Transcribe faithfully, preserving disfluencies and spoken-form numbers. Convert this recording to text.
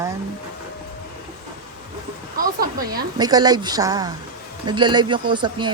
Kausap ba niya? May ka-live siya. Nagla-live yung kausap niya.